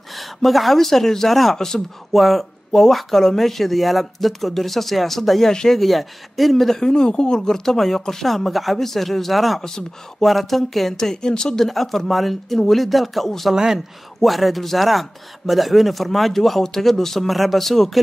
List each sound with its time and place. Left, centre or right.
0.1 s speech: centre
5.5 s speech: centre
5.8 s speech: centre
6.9 s speech: left; by 9.6 s centre
9.6 s speech: centre
10.2 s speech: centre
11.6 s speech: centre